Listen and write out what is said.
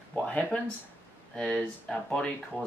What happens is our body causes